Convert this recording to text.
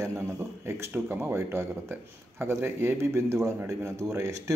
N ಅನ್ನೋದು x2, y2 ಆಗಿರುತ್ತೆ. ಹಾಗಾದರೆ ಎ ಬಿ ಬಿಂದುಗಳ ನಡುವಿನ ದೂರ ಎಷ್ಟು?